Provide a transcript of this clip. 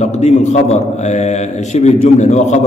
تقديم الخبر شبه الجملة اللي هو خبر.